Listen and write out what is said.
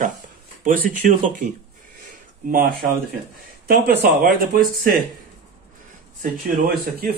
Chapa. Depois você tira o toquinho. Uma chave de fenda. Então, pessoal, agora depois que você tirou isso aqui,